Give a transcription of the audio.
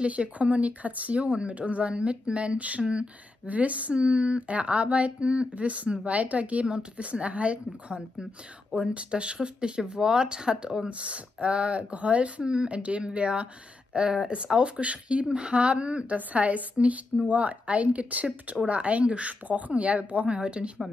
Kommunikation mit unseren Mitmenschen Wissen erarbeiten, Wissen weitergeben und Wissen erhalten konnten. Und das schriftliche Wort hat uns geholfen, indem wir es aufgeschrieben haben. Das heißt, nicht nur eingetippt oder eingesprochen. Ja, wir brauchen ja heute nicht mal